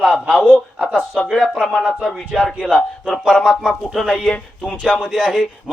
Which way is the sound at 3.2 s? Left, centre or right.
Centre.